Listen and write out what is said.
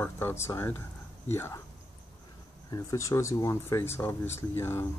Parked outside, yeah. And if it shows you one face, obviously.